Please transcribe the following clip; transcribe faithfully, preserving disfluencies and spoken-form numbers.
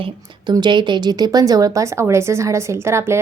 तुमच्या इथे जिथे पण जवळपास आवळ्याचं झाड असेल तर आपल्याला.